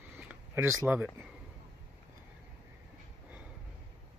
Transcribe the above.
I just love it.